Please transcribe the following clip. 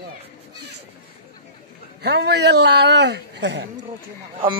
Hama ya la.